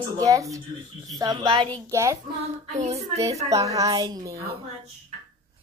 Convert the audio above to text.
Somebody guess who's this behind me? How much?